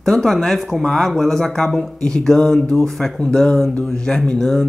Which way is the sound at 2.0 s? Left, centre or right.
Centre.